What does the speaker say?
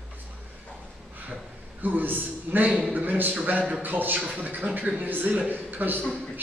Who was named the Minister of Agriculture for the country of New Zealand because